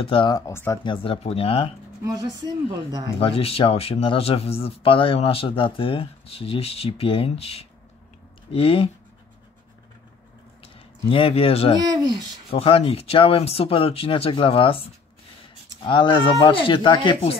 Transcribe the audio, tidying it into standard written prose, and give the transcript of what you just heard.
Ta ostatnia zdrapunia. Może symbol daje. 28. Na razie wpadają nasze daty. 35. I nie wierzę. Nie wierzę. Kochani, chciałem super odcineczek dla was. Ale zobaczcie, takie puste.